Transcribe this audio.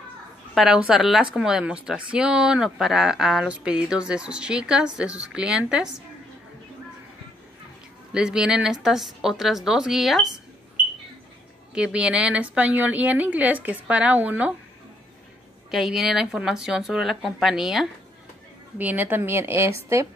Para usarlas como demostración o para los pedidos de sus chicas, de sus clientes. Les vienen estas otras dos guías que vienen en español y en inglés, que es para uno, que ahí viene la información sobre la compañía. Viene también este.